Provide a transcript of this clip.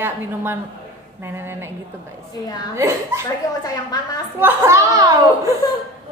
Minuman nenek-nenek gitu, guys. Iya. Apalagi ocha yang panas. Wow.